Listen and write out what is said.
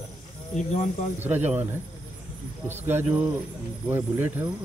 एक जवान का दूसरा जवान है, उसका जो वो है बुलेट है वो।